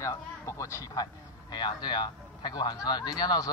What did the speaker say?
要不够气派。哎呀，对啊，太过寒酸，人家那时候。